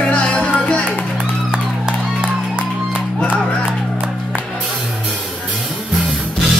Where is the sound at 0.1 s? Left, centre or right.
Left.